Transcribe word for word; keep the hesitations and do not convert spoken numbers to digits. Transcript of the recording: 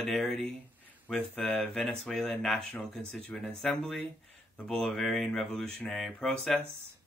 Solidarity with the Venezuelan National Constituent Assembly, the Bolivarian Revolutionary Process.